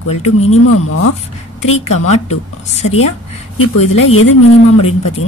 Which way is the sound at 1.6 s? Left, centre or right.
Left.